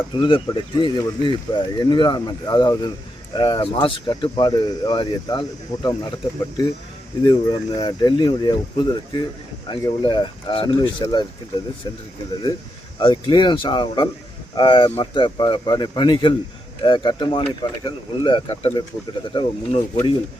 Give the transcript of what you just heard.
துரிதப்படுத்தி இது வந்து இப்போ என்விரான்மெண்ட், அதாவது மாசு கட்டுப்பாடு வாரியத்தால் கூட்டம் நடத்தப்பட்டு இது டெல்லியினுடைய ஒப்புதலுக்கு அங்கே உள்ள அனுமதி செல்ல இருக்கின்றது, சென்றிருக்கின்றது. அது கிளியரன்ஸ் ஆனவுடன் மற்ற பணிகள், கட்டுமான பணிகள் உள்ள கட்டமைப்பு கிட்டத்தட்ட ஒரு 300 கோடியில்.